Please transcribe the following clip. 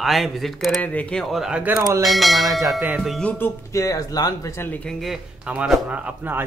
आए, विजिट करें, देखें। और अगर ऑनलाइन मंगाना चाहते हैं तो यूट्यूब पे अज़लान फैशन लिखेंगे, हमारा अपना।